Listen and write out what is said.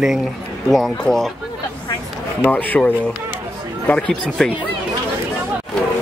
Longclaw. Not sure though. Gotta keep some faith.